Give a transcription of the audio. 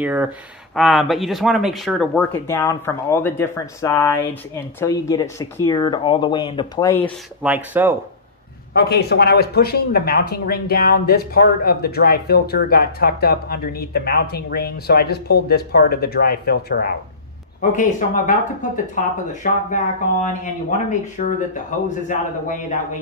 Here. But you just want to make sure to work it down from all the different sides until you get it secured all the way into place, like so. Okay, so when I was pushing the mounting ring down, this part of the dry filter got tucked up underneath the mounting ring, so I just pulled this part of the dry filter out. Okay, so I'm about to put the top of the shop vac on, and you want to make sure that the hose is out of the way. That way